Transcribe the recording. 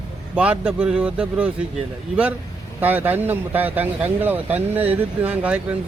வார்த்தை பிரயோகத்தை பிரயோசிக்கல. இவர் தன்னை எதிர்த்து நான் கதைக்கிறேன்னு.